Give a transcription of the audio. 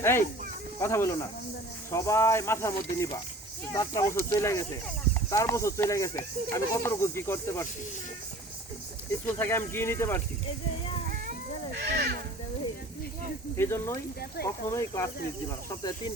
এই কথা বলো না, সবাই মাথার মধ্যে নিবা। 4টা বছর চলে গেছে, 4 বছর চলে গেছে, আমি কতটুকু কি করতে পারছি, স্কুল থেকে আমি কি নিতে পারছি। এই জন্যই কখনোই ক্লাস মিস দিবা না। সপ্তাহে 3।